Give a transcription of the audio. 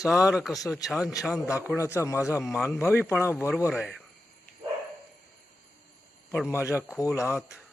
सारं कसं छान छान दाखवण्याचा माझा मानभावीपणा बरोबर आहे, पण माझ्या खोल आत.